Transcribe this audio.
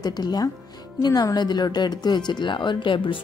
എടുത്തിട്ടില്ല. ഇനി നമ്മൾ ഇതിലോട്ട് എടുത്ത് വെച്ചിട്ടുള്ള 1 ടേബിൾ